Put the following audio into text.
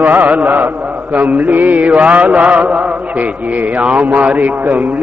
ওয়ালা কমলিওয়ালা, সে যে আমার কমলি।